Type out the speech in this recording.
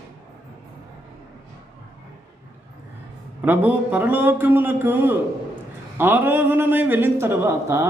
ప్రభు పరలోకమునకు ఆరోహణమై వెళ్ళిన తర్వాత.